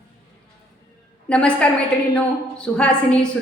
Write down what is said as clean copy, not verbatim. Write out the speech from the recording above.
नमस्कार मैत्रिणींनो, सुहासिनी.